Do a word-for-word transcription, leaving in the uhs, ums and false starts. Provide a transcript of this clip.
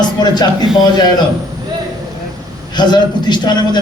পরে চাকরি পাওয়া যায় না। হাজার প্রতিষ্ঠানের মধ্যে।